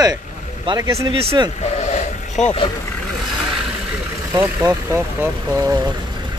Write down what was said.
Barakasini bersin. Xo'p. Xo'p, xo'p, xo'p, xo'p, xo'p.